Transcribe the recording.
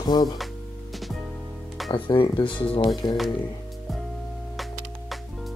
Club. I think this is like a